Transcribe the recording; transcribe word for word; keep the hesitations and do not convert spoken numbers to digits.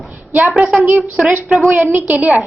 याप्रसंगी सुरेश प्रभू यांनी केली आहे.